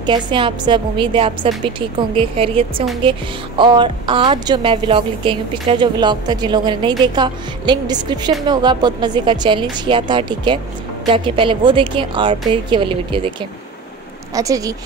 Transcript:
कैसे हैं आप सब? उम्मीद है आप सब भी ठीक होंगे, खैरियत से होंगे। और आज जो मैं व्लॉग लेके आई हूँ, पिछला जो व्लॉग था जिन लोगों ने नहीं देखा, लिंक डिस्क्रिप्शन में होगा। बहुत मज़े का चैलेंज किया था, ठीक है, जाके पहले वो देखें और फिर ये वाली वीडियो देखें। अच्छा जी।